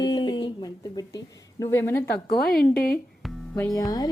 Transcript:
మడత పెట్టి నువ్వేమైనా తక్కువ ఏంటి? వయ్యారి.